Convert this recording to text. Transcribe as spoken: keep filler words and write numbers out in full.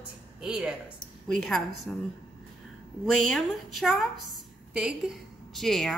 Potatoes. We have some lamb chops, fig jam.